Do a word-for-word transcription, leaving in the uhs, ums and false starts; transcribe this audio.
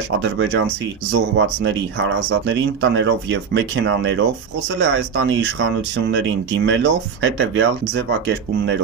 ադրբեջանցի զոհվածների հարազատներին տներով եւ մեքենաներով, խոսել է Հայաստանի իշխանություններին դիմելով հետեւյալ ձևակերպումներով։